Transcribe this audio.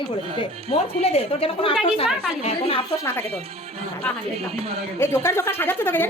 দে, মন খুলে দে, তোর যেন কোনো আফসোস না থাকে। হ্যাঁ, কোনো আফসোস না থাকে তোর। এই জোকার জোকার সাজাচ্ছে তোকে।